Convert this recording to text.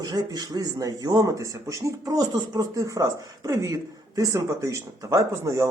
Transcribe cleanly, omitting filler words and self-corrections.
Вже пішли знайомитися, почніть просто з простих фраз. "Привіт, ти симпатична, давай познайомимося."